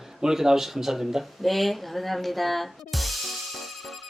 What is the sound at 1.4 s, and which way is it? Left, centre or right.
Music, centre.